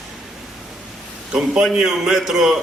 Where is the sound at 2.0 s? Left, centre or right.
Centre.